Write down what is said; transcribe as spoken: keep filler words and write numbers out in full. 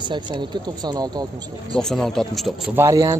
Sakson ikki to'qson olti oltmish to'qqiz. To'qson olti oltmish to'qqiz. Variant.